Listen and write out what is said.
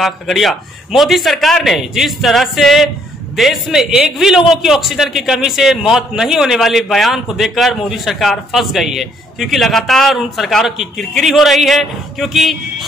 खगड़िया। मोदी सरकार ने जिस तरह से देश में एक भी लोगों की ऑक्सीजन की कमी से मौत नहीं होने वाले बयान को देकर मोदी सरकार फंस गई है, क्योंकि लगातार उन सरकारों की किरकिरी हो रही है, क्योंकि।